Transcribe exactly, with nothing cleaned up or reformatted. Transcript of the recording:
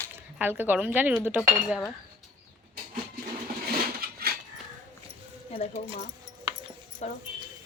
হালকা গরম, জানি রোদ্দুরটা পড়বে আবার। দেখো মা, করো।